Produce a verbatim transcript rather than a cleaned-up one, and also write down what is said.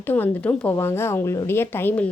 வந்துட்டும் போவாங்க. அவங்களுடைய டைம்.